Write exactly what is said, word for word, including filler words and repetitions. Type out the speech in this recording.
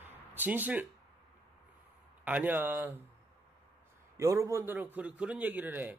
진실 아니야. 여러분들은 그, 그런 얘기를 해.